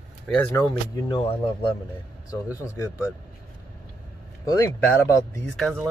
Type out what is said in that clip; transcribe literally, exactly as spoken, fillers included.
If you guys know me, you know I love lemonade. So this one's good, but the only thing bad about these kinds of